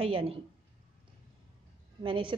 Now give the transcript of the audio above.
या नहीं। मैंने इसे।